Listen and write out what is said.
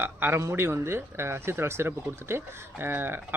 அரை மூடி வந்து அசித்ரால் சிரப்பு கொடுத்துட்டு.